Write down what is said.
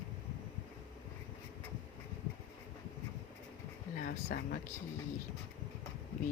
ลาวสามัคคี